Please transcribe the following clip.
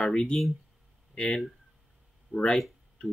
Reading and write to.